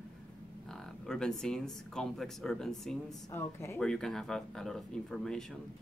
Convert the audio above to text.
Urban scenes, complex urban scenes, where you can have a lot of information.